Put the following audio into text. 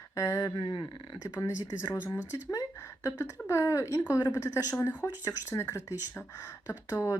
Типу, не зійти з розуму з дітьми. Тобто треба інколи робити те, що вони хочуть, якщо це не критично. Тобто.